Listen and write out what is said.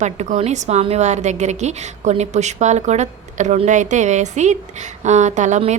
పట్టుకొని స్వామివారి దగ్గరికి కొన్ని పుష్పాలు కూడా రెండు అయితే వేసి తల మీద.